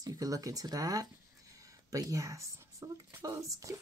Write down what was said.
You could look into that. But yes, so look at those cute.